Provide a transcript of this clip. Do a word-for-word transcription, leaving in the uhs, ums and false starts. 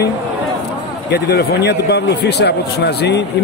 Για τη δολοφονία του Παύλου Φύσσα από τους Ναζί.